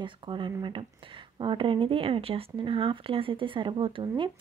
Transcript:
చేసుకోవాలన్నమాట. వాటర్ అనేది యాడ్ చేస్తున్నాను. హాఫ్ గ్లాస్ అయితే సరిపోతుంది.